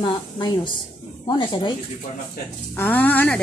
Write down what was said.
Minus. Mo na siya doy? Ah, ana.